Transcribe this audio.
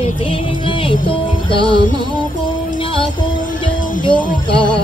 Txiv leej tub kom moog kuv nyob kuv ncu ncu kom.